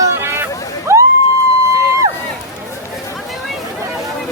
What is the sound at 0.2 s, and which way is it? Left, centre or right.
Boat, right.